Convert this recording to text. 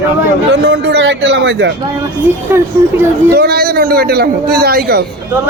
তোর নন্টুটা কাটতেলাম যা, তোর নাই নন্টু কাটতেলাম, তুই যাই কর।